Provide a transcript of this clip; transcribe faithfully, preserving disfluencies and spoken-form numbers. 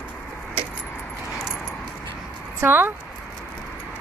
Co?